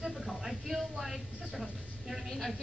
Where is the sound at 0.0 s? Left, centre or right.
Centre.